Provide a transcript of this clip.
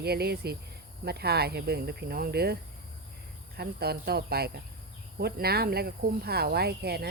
ยายเล่สิมาถ่ายให้เบิ่งเด้อพี่น้องเด้อ ขั้นตอนต่อไปก็ หดน้ำแล้วก็คลุมผ้าไว้แค่นั้น